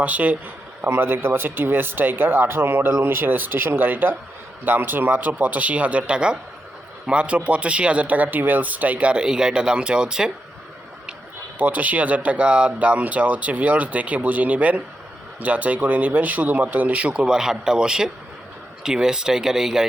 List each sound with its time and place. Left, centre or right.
0.0 s speech: right
0.8 s speech: right; by 10.3 s centre
11.5 s speech: right; by 19.9 s centre